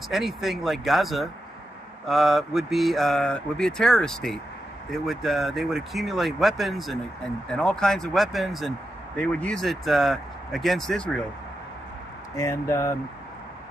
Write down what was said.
Anything like Gaza would be a terrorist state. They would accumulate weapons and all kinds of weapons, and they would use it against Israel. And